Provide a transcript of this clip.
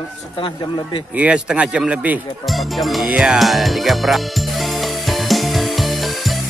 Setengah jam lebih. Iya, setengah jam lebih. 3/4 jam. Iya, 3/4.